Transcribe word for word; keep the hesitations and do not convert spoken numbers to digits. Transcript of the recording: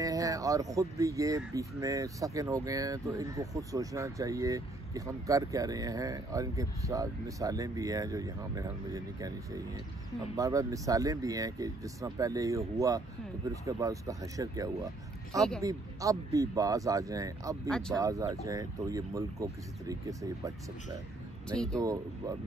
हैं और ख़ुद भी ये बीच में सकिन हो गए हैं, तो इनको खुद सोचना चाहिए कि हम कर क्या रहे हैं। और इनके साथ मिसालें भी हैं जो यहाँ मेरे मुझे नहीं कहनी चाहिए, हमारे पास मिसालें भी हैं कि जिस तरह पहले ये हुआ तो फिर उसके बाद उसका हशर क्या हुआ। अब भी अब भी बाज आ जाएं, अब भी अच्छा। बाज आ जाएं तो ये मुल्क को किसी तरीके से ये बच सकता है, नहीं तो।